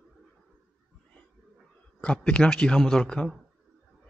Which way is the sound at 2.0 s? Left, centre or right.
Centre.